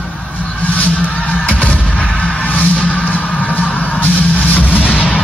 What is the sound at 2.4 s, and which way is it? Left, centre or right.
Music, left.